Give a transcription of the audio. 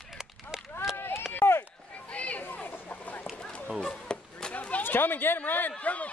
Oh. It's coming, get him, Ryan.